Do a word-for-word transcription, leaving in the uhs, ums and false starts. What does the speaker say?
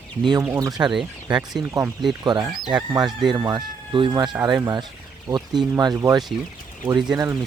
নিয়ম অনুসারে vaccine complete করা এক মাস, দেড় মাস, দুই মাস, আড়াই মাস ও তিন মাস বয়সী অরিজিনাল।